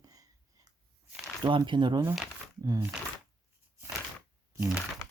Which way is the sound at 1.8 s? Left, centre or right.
Right.